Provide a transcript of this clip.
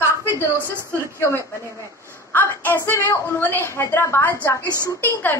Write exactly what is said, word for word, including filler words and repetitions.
काफी दिनों से सुर्खियों में बने हुए हैं। अब ऐसे में उन्होंने हैदराबाद जाके शूटिंग कर।